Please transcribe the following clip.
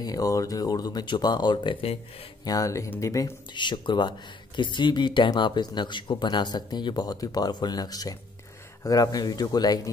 और जो उर्दू में जुमा और वैसे यहाँ हिंदी में शुक्रवार। किसी भी टाइम आप इस नक्श को बना सकते हैं। ये बहुत ही पावरफुल नक्श है। अगर आपने वीडियो को लाइक नहीं